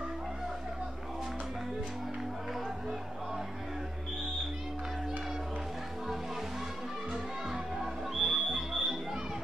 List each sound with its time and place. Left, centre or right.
7.1 s music: centre
7.8 s music: centre